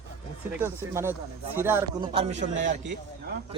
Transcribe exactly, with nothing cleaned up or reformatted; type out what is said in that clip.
ছিঁড়তে মানে ছিঁড়ার কোনো পারমিশন নেই আর কি।